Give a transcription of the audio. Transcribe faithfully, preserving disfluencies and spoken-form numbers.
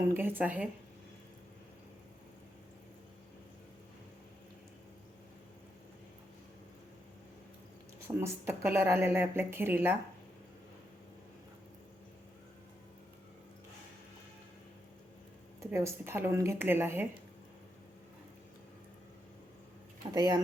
घ्यायचं आहे. मस्त कलर आलेला आहे आपल्या खिरीला. ते व्यवस्थित हलवून घेतलेलं आहे. आता या.